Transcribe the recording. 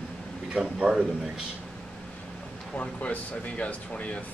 Become part of the mix. Hornquist, I think, got his 20th.